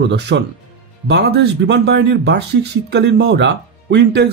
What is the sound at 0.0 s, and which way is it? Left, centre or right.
Speech, right.